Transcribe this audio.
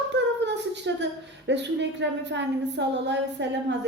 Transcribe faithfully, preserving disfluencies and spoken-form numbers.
Tarafına sıçradı. Resul-i Ekrem Efendimiz sallallahu aleyhi ve sellem Hazretleri.